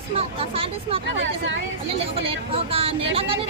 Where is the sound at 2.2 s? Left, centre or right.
Right.